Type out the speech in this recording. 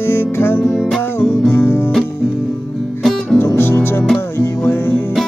看到你，总是这么以为。